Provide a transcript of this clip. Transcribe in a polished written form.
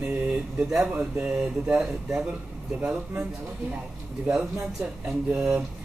The development and.